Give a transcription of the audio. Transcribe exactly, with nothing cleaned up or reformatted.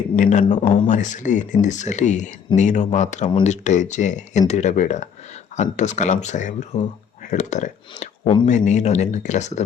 ನಿನ್ನನ್ನು ಅವಮಾನಿಸಲಿ, ನಿಂದಿಸಲಿ, ನೀನು ಮಾತ್ರ ಮುಂದಿಟ್ಟ ಹೆಜ್ಜೆ ಹಿಂದಿಡಬೇಡ ಅಂತ ಕಲಾಂ ಸಾಹೇಬರು ಹೇಳ್ತಾರೆ. ಒಮ್ಮೆ ನೀನು ನಿನ್ನ ಕೆಲಸದ.